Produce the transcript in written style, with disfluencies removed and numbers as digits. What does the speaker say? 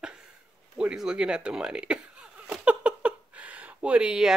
Woody's looking at the money. Woody, yeah.